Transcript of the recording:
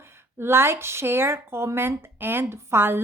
Like, share, comment, and follow.